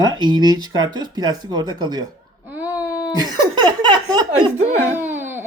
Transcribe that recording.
İğneyi çıkartıyoruz. Plastik orada kalıyor. Acıdı mı?